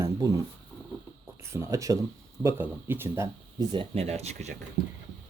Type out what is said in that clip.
Bunun kutusunu açalım. Bakalım içinden bize neler çıkacak.